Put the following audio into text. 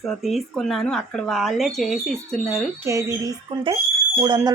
So తీసుకున్నాను. అక్కడ వాళ్ళే చేసి ఇస్తున్నారు. కేజీ తీసుకుంటే 300.